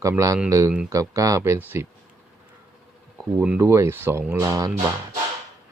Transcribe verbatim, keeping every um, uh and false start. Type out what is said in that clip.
กำลังหนึ่งกับเก้าเป็นสิบ คูณด้วยสองล้านบาท